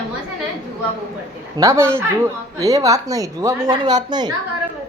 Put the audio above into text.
એમાં છે ને જુવા બહુ પડતેલા. ના ભાઈ, એ વાત નહીં, જુવા બુવાની વાત નહીં. ના, બરોબર.